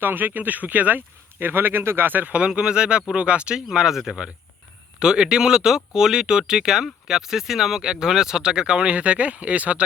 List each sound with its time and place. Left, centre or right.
0.0 s speech: right
2.0 s speech: right
2.5 s speech: centre
3.7 s speech: centre; by 9.8 s right